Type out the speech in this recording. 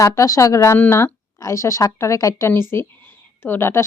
ডাঁটা শাক রান্না, আইসা শাকটারে কাটটা নিছি। তো ডাঁটা।